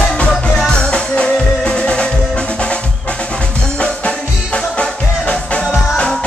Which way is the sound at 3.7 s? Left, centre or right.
Left.